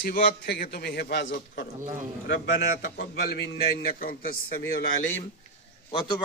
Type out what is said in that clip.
মুসিবত থেকে তুমি হেফাজত করো। রব্বানা তাকাব্বাল মিন্না ইন্নাকা আনতাস সামিউল আলিম। ওয়া তুব।